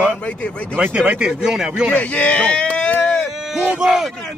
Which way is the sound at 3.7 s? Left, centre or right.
Centre.